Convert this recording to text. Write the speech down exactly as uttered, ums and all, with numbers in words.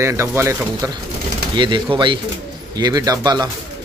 Dub वाले कबूतर, ये देखो भाई, ये भी डब वाला।